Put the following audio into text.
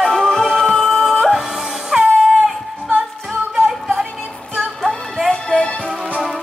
Hey 街中が光に包まれてく。